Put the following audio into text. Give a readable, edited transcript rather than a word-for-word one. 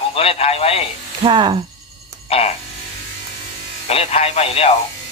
ผมก็เลยถ่ายไว้ ค่ะ ก็เลยถ่ายไว้แล้ว